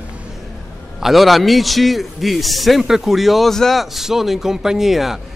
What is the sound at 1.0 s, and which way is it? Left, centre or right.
A man's voice, centre.